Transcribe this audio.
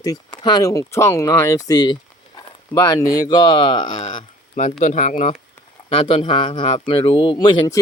5 ถึง 6 ช่องเนาะ FC บ้านนี้ก็ บ้านต้นฮักเนาะ น้าต้นฮักนะครับ ไม่รู้ไม่เห็นคลิป